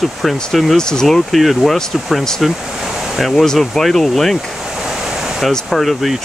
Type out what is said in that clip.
Of Princeton. This is located west of Princeton and was a vital link as part of the